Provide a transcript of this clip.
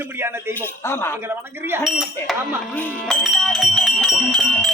முடியாத தெய்வம். ஆமா. அவங்களை வணங்குறியா? ஆமா.